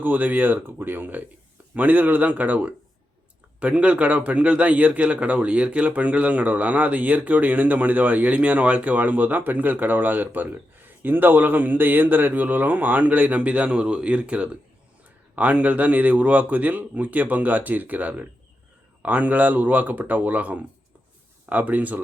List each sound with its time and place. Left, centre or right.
0.0 s speech: right